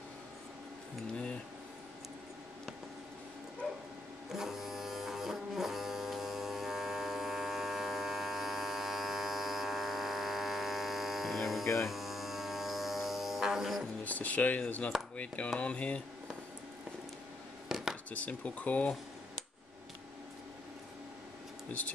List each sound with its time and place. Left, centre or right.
1.1 s a sound: centre
4.3 s electric shaver: centre
11.6 s electric shaver: left
11.9 s music: centre
14.0 s speech: left
17.6 s a sound: centre
18.1 s speech: left